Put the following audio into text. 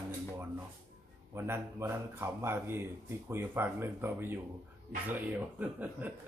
เงินมอนเนาะ วันนั้นขำมากที่คุยให้ฟังเรื่องตอนไปอยู่อิสราเอล